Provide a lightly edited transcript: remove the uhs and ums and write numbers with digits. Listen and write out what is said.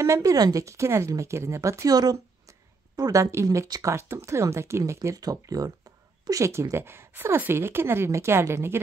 Hemen bir önceki kenar ilmek yerine batıyorum. Buradan ilmek çıkarttım. Tığımdaki ilmekleri topluyorum. Bu şekilde sırasıyla kenar ilmek yerlerine.